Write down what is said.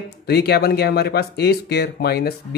तो ये क्या बन गया हमारे पास, a square minus b।